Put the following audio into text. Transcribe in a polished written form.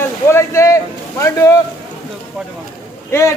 बोलायचे मांडू. ए.